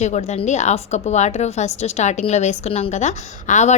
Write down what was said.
చేయకూడదండి. Half cup water first స్టార్టింగ్లో వేసుకున్నాం కదా, ఆ.